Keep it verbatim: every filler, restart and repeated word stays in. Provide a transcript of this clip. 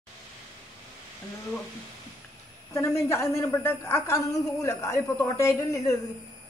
അച്ഛനമ്മയും ചാകുന്നതിനെപ്പെട്ട ആ കാണുന്ന സുഖമില്ല. കാലിപ്പോൾ തോട്ടയായിട്ടല്ലേ ഇത്.